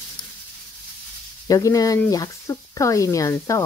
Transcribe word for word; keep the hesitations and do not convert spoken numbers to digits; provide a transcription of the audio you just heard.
여기는 약수터이면서.